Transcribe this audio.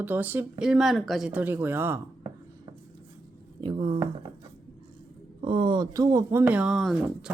또 11만원까지 드리고요. 이거 두고 보면.